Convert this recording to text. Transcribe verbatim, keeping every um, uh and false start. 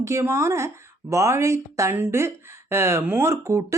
ஆரோக்கியமான வாழைத்தண்டு மோர் கூட்டு.